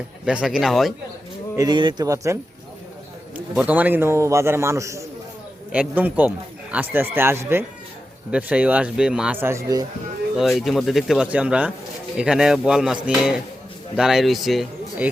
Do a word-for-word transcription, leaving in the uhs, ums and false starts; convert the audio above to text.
বেচা কিনা হয়। এদিকে দেখতে পাচ্ছেন বর্তমানে কিন্তু বাজারে মানুষ একদম কম, আস্তে আস্তে আসবে, ব্যবসায়ীও আসবে, মাছ আসবে। তো ইতিমধ্যে দেখতে পাচ্ছি আমরা এখানে বোয়াল মাছ নিয়ে দাঁড়ায় রয়েছে।